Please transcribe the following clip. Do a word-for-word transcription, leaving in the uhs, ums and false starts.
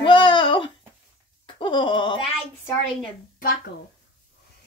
Whoa! Cool. Bag starting to buckle.